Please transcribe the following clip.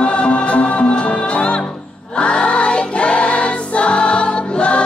I can't stop.